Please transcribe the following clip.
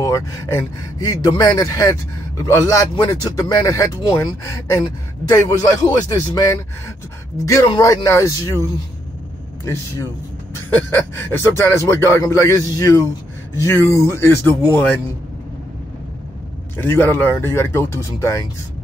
And the man that had a lot went and took the man that had one. And David was like, who is this man? Get him right now. It's you. It's you. And sometimes that's what God gonna be like, it's you. You is the one. And you got to learn. Then you got to go through some things.